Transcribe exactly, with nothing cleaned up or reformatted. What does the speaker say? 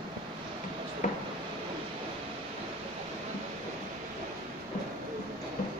(no speech)